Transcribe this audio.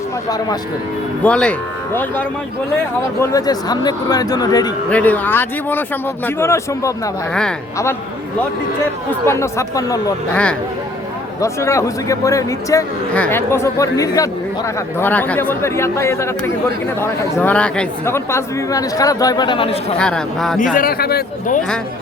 মাস 12 মাস করে। বলে। 10-12 মাস বলে আবার বলবে যে সামনে কুরবানির জন্য রেডি। রেডি, আজই বলা সম্ভব না তো। জীবনও সম্ভব না ভাই। আবার লট দিচ্ছে 55-56 লট। দর্শকরা হুজুকে পরে নিচ্ছে। এক বছর পর নির্ঘাত ধরা খাবে। তখন ধরা খাচ্ছে। বলবে রিয়াদ ভাই এই জায়গা থেকে গরু কিনে ধরা খাইছে। ধরা খাইছি। তখন পাঁচ বিবি মানুষ খারাপ, জয়পাটা মানুষ খারাপ। খারাপ, আচ্ছা। নিজেরা খাবে দোষ।